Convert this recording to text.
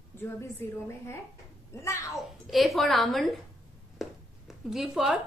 जो अभी जीरो में है। Now A for almond, B for